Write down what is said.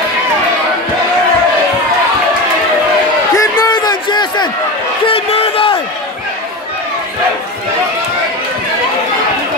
Keep moving, Jason! Keep moving!